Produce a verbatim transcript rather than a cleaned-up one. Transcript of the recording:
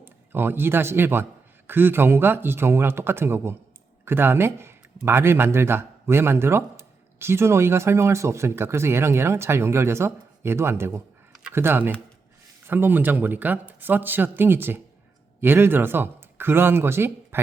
어, 이 다시 일 번 그 경우가 이 경우랑 똑같은 거고, 그 다음에 말을 만들다. 왜 만들어? 기존 어휘가 설명할 수 없으니까. 그래서 얘랑 얘랑 잘 연결돼서 얘도 안 되고, 그 다음에 삼 번 문장 보니까 such a thing 있지. 예를 들어서 그러한 것이.